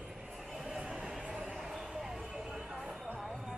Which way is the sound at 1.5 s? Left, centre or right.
Centre.